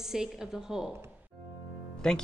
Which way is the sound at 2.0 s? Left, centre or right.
Centre.